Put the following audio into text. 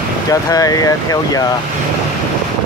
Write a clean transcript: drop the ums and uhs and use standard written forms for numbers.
Cho thuê theo giờ.